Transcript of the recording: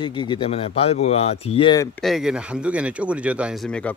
이기 때문에 발브가 뒤에 백에는 한두 개는 쪼그려져도 아니습니까?